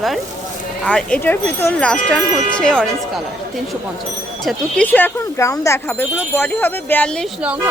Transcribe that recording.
আর এটার ভিতর last turn হচ্ছে অরেঞ্জ কালার, 350। আচ্ছা, তো কিছু এখন গ্রাউন্ড দেখাবে। এগুলো বডি হবে 42, লং।